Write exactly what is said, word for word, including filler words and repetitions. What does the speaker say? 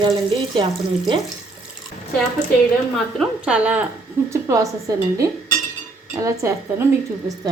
ఈ చేపనైతే. చేప చేయడం మాత్రం చాలా మంచి ప్రాసెస్ అండి. ఎలా చేస్తానో మీకు చూపిస్తాను.